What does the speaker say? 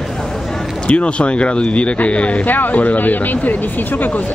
Io non sono in grado di dire che Però qual è la vera. L'edificio che cos'è?